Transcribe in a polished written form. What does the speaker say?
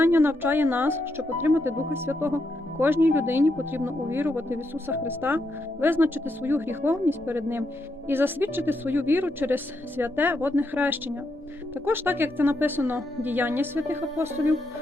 Навчає нас, щоб отримати Духа Святого, кожній людині потрібно увірувати в Ісуса Христа, визначити свою гріховність перед Ним і засвідчити свою віру через святе водне хрещення. Також, так як це написано в Діяння святих апостолів,